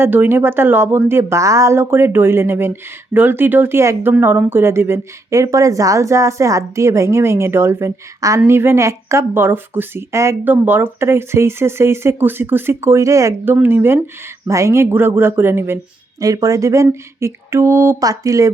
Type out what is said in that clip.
ধইনে পাতা লবণ দিয়ে ভালো করে ডইলে নেবেন, ডলতি ডলতি একদম নরম করে দিবেন। এরপরে ঝাল যা আছে হাত দিয়ে ভেঙে ভেঙে ডলবেন। আর নিবেন 1 কাপ বরফ কুচি, একদম বরফটারে সেইসে সেইসে কুচি কুচি কইরে একদম নিবেন, ভেঙে গুঁড়া গুঁড়া করে নেবেন। এরপরে দিবেন একটু পাতি লেবু।